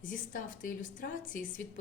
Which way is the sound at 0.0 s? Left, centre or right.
Left.